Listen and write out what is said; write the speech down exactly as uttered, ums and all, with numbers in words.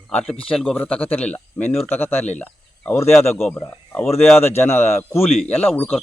Artificial ಗೊಬ್ಬರ ತಗೋತಿರ್ಲಿಲ್ಲ, manure ತಗೋತಾ ಇರಲಿಲ್ಲ. ಅವ್ರದ್ದೇ ಆದ ಗೊಬ್ಬರ, ಅವ್ರದ್ದೇ ಆದ ಜನ ಕೂಲಿ ಎಲ್ಲ ಉಳ್ಕೊತಾ.